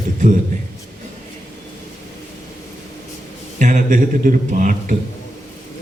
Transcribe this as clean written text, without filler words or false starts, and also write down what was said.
അടുത്ത് തന്നെ ഞാൻ അദ്ദേഹത്തിന്റെ ഒരു പാട്ട്.